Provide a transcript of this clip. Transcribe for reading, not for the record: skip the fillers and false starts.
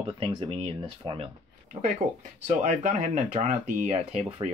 The things that we need in this formula. Okay, cool. So I've gone ahead and I've drawn out the table for you.